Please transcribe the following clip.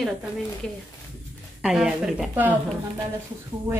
Mira también que Ah, ya, mira. Preocupado por mandarle sus juguetes.